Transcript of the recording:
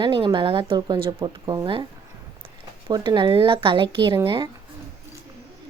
நீங்கள் மிளகாத்தூள் கொஞ்சம் போட்டுக்கோங்க. போட்டு நல்லா கலக்கிடுங்க.